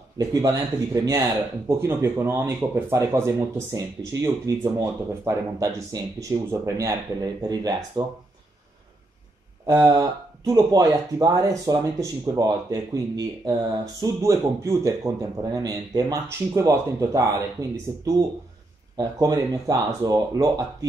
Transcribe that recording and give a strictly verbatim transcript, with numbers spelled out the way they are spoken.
L'equivalente di Premiere, un pochino più economico per fare cose molto semplici. Io utilizzo molto per fare montaggi semplici, uso Premiere per, le, per il resto. Uh, tu lo puoi attivare solamente cinque volte, quindi uh, su due computer contemporaneamente, ma cinque volte in totale. Quindi se tu, uh, come nel mio caso, lo attivi